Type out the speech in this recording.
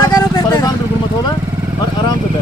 परेशान बिल्कुल मत होना और आराम से बैठ।